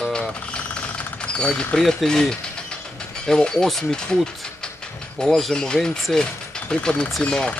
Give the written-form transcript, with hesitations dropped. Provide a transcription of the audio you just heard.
Dragi prijatelji, evo osmi put polažemo vence pripadnicima.